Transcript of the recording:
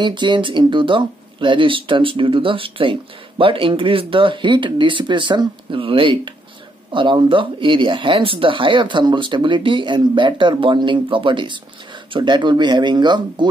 Change into the resistance due to the strain, but increase the heat dissipation rate around the area, hence the higher thermal stability and better bonding properties. So that will be having a good